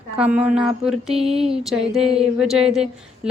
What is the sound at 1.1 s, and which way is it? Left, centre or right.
Speech, centre.